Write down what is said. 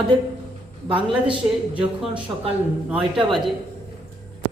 আমাদের বাংলাদেশে যখন সকাল 9টা বাজে।